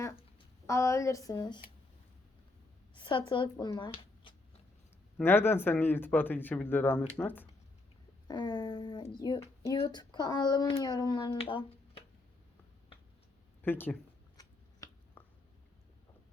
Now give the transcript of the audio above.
Alabilirsiniz. Satılık bunlar. Nereden seninle irtibata geçebilirler Ahmet Mert? YouTube kanalımın yorumlarında. Peki.